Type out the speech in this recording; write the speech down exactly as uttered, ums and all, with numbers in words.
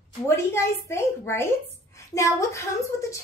What do you guys think, right? Now, what comes with the